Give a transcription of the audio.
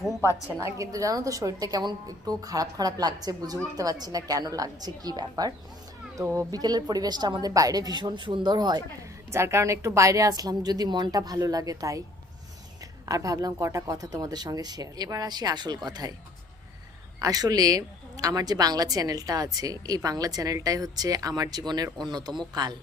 ঘুম পাচ্ছে না, কিন্তু জানো তো শরীরটা কেমন একটু খারাপ খারাপ লাগছে, বুঝে উঠতে পারছি না কেন লাগছে, কি ব্যাপার। তো বিকেলের পরিবেশটা আমাদের বাইরে ভীষণ সুন্দর হয়, যার কারণে একটু বাইরে আসলাম, যদি মনটা ভালো লাগে তাই। আর ভাবলাম কটা কথা তোমাদের সঙ্গে শেয়ার। এবার আসি আসল কথায়। আসলে আমার যে বাংলা চ্যানেলটা আছে, এই বাংলা চ্যানেলটাই হচ্ছে আমার জীবনের অন্যতম কাল।